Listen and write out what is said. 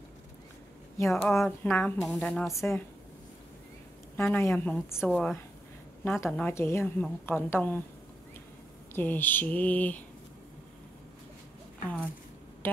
Giờ ở nam mong đã nó sẽ nó giờ mong chua nó tao nó chỉ mong còn đông chỉ sĩ.